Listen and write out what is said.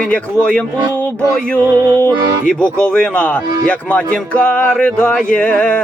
Як воїн у бою, і Буковина, як матінка, ридає.